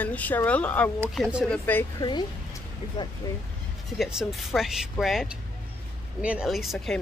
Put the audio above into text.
And Cheryl are walking to the bakery, exactly, to get some fresh bread. Me and Elisa came